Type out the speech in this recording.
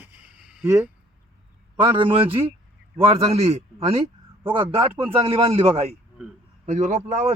हे पांढऱ्या मुळ्यांची वाढ चांगली आहे आणि बघा गाठ पण चांगली बांधली बघा ही. म्हणजे रोप लावा.